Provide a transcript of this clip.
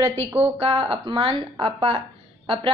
प्रतीकों का अपमान अपराध।